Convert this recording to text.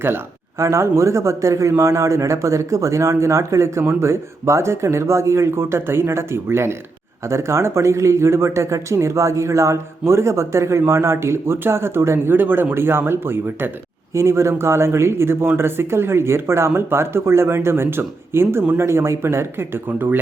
ஆனால் முருக பக்தர்கள் மாநாடு நடப்பதற்கு 14 நாட்களுக்கு முன்பு பாஜக நிர்வாகிகள் கூட்டத்தை நடத்தியுள்ளனர். அதற்கான பணிகளில் ஈடுபட்ட கட்சி நிர்வாகிகளால் முருக பக்தர்கள் மாநாட்டில் உற்சாகத்துடன் ஈடுபட முடியாமல் போய்விட்டது. இனிவரும் காலங்களில் இதுபோன்ற சிக்கல்கள் ஏற்படாமல் பார்த்துக் கொள்ள வேண்டும் என்றும் இந்து முன்னணி அமைப்பினர் கேட்டுக் கொண்டுள்ளனர்.